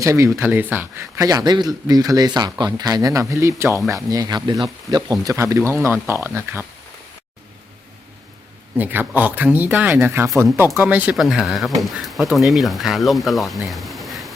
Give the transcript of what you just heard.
ใช่วิวทะเลสาบ ถ้าอยากได้วิวทะเลสาบก่อนใครแนะนำให้รีบจองแบบนี้ครับ เดี๋ยวผมจะพาไปดูห้องนอนต่อนะครับ เนี่ยครับออกทางนี้ได้นะครับฝนตกก็ไม่ใช่ปัญหาครับผม เพราะตรงนี้มีหลังคาล่มตลอดแนว